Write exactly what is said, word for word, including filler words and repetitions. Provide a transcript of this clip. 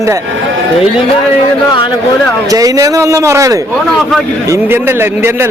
ചൈനന്ന് വന്ന മുറയാണ്, ഇന്ത്യന്റെ അല്ല, ഇന്ത്യന്റെ.